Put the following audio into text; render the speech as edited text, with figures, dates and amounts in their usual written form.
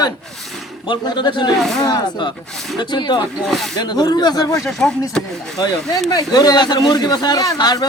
বল কোনটা দেখছেন? দেখছেন তো? গরু বেচার পয়সা সব নিছে। হয়, গরু বেচার, মুরগি বেচার, সার।